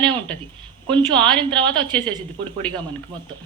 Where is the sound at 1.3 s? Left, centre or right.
Centre.